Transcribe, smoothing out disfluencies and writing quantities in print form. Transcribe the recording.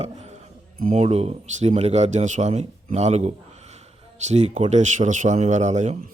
3 శ్రీ మల్లికార్జున స్వామి, 4 శ్రీ కోటేశ్వర స్వామి వారి ఆలయం.